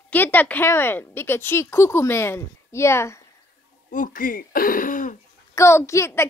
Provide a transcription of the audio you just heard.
Get the Karen because she cuckoo man. Yeah. Okay. Go get the